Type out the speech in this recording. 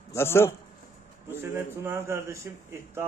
Nasıl? Bu sene Tunahan kardeşim iddia.